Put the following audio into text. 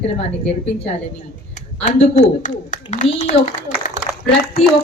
కార్యక్రమాన్ని జరిపించాలని, అందుకు మీ ప్రతి ఒక్క.